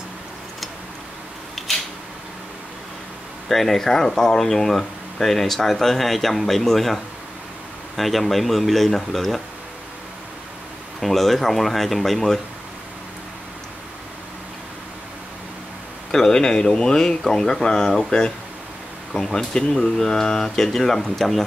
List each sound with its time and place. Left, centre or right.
3.4 s speech: centre
11.0 s speech: centre
16.1 s speech: centre